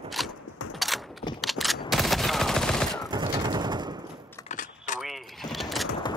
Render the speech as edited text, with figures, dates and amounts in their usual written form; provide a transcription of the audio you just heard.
Sweet.